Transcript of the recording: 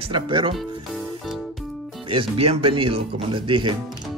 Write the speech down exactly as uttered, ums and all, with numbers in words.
Extra, pero es bienvenido, como les dije.